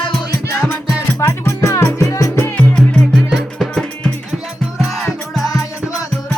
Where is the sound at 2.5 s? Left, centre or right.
Centre.